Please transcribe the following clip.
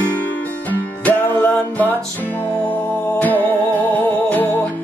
They'll learn much more.